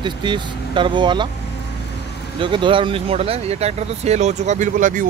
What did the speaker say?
3030 turbo वाला, जो कि 2019 मॉडल है। ये ट्रैक्टर तो सेल हो चुका बिल्कुल अभी।